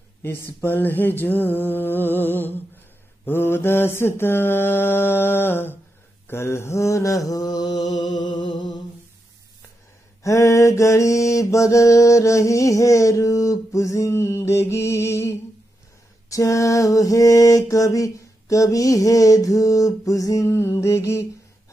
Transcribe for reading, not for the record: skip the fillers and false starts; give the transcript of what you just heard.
इस पल है जो वो दास्तां कल हो न हो। हर घड़ी बदल रही है रूप जिंदगी, चाहे कभी कभी है धूप जिंदगी।